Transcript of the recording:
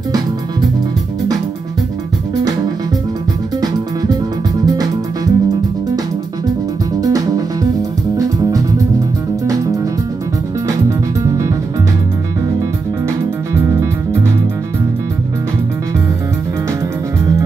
(no speech)